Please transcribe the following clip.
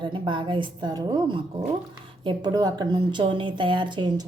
అని బాగా ఇస్తారు మాకు. ఎప్పుడు అక్కడ నుంచొని తయారు చేయించు.